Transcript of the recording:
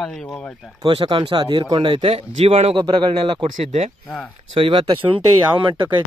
ಹೋಗೈತೆ. ಪೋಷಕಾಂಶ ಅದು ಹೀರ್ಕೊಂಡೈತೆ. ಜೀವಾಣು ಗೊಬ್ಬರಗಳನ್ನೆಲ್ಲ ಕೊಡ್ಸಿದ್ದೆ. ಸೊ ಇವತ್ತ ಶುಂಠಿ ಯಾವ ಮಟ್ಟಕ್ಕೆ?